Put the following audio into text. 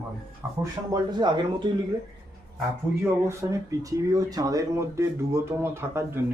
আকর্ষণ বলটা সে আগের মতোই লিখবে। অ্যাপোজি অবস্থানে পৃথিবী ও চাঁদের মধ্যে দূরতম থাকার জন্য।